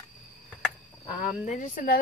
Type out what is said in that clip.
Then just another